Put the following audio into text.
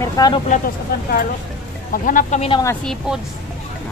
Merkado pala to sa San Carlos. Maghanap kami ng mga seafoods.